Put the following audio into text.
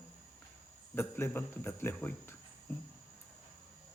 ಬೆತ್ತಲೆ ಬಂತು, ಬೆತ್ತಲೆ ಹೋಯ್ತು.